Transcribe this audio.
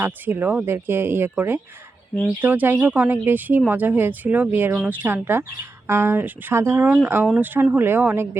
ছিল ওদেরকে ইয়ে করে। তো যাই হোক, অনেক বেশি মজা হয়েছিল বিয়ের অনুষ্ঠানটা। সাধারণ অনুষ্ঠান হলেও অনেক।